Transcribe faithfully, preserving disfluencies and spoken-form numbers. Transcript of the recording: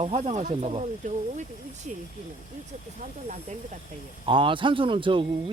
화장하셨나 봐. 산소는 저 위에 위치 여기는 여기서 또 산소는 안 된 것 같아요. 아, 산소는 저.